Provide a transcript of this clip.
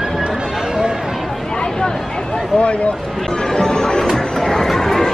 Oh my God.